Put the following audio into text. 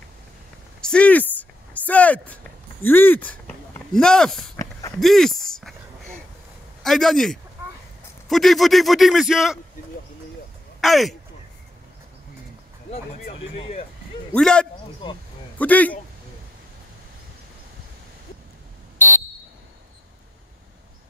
6, 7, 8, 9, 10. Allez, dernier. Footing, footing, footing, messieurs. Allez. Willard. Footing.